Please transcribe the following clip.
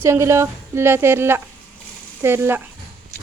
ചോദിച്ചെങ്കിലോ? ഇല്ല, തരില്ല, തരില്ല.